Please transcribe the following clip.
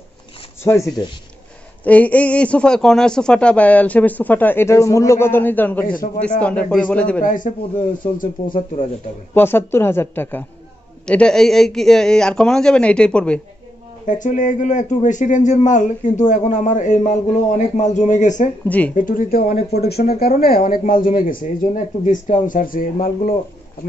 6 সিটের। এই এই এই সোফা, কর্নার সোফাটা বা এল শেপের সোফাটা, এটার মূল্য কত নির্ধারণ করছেন? ডিসকাউন্টের পরে বলে দেবেন। প্রাইসে চলছে 75,000 টাকা। 75,000 টাকা। এটা এই এই আর কমানো যাবে না, এটাই পড়বে? অ্যাকচুয়ালি এগুলো একটু বেশি রেঞ্জের মাল, কিন্তু এখন আমার এই মালগুলো অনেক মাল জমে গেছে। জি। ফ্যাক্টরিতে অনেক প্রোটেকশনের কারণে অনেক মাল জমে গেছে, এই জন্য একটু ডিসকাউন্ট ছাড়ছে এই মালগুলো। আপনি।